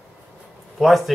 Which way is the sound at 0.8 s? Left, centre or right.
Centre.